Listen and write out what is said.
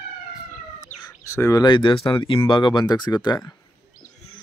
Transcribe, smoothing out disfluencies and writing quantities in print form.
So ಇವೆಲ್ಲ ಈ ದೇವಸ್ಥಾನದ ಹಿಂಭಾಗ ಬಂದಾಗ ಸಿಗುತ್ತೆ.